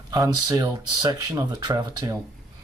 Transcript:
Unsealed section of the Travertine.